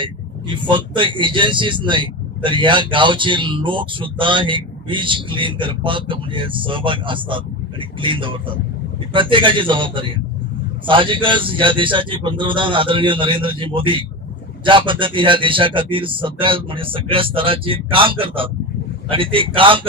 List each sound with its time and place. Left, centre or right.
0.0 s speech: centre